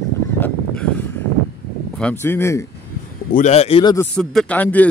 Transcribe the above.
فهمتيني؟ والعائلة د الصديق عندي.